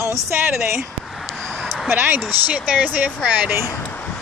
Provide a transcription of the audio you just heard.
On Saturday, but I ain't do shit Thursday or Friday.